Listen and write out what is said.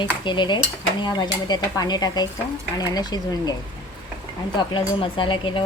Mix केलेले आहेत आणि या भाज्यामध्ये आता पाणी टाकायचं आणि याला शिजवून घ्यायचं. आणि तो आपला जो मसाला केला.